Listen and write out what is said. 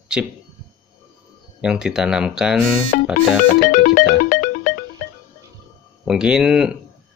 Chip yang ditanamkan pada KTP kita. Mungkin.